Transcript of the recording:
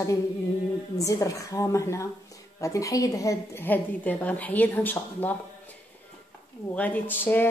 غادي نزيد الرخامه هنا، غادي نحيد هادي دابا غنحيدها ان شاء الله، وغادي تشال.